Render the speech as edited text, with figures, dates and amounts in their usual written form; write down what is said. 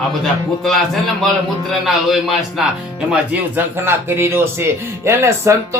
આ બધા પૂતળા છે ને મળમૂત્રના, લોહી માંસના, એમાં જીવ ઝંખના કરી રહ્યો છે. એને સંતો.